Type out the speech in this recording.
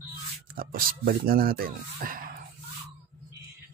Tapos balik na natin.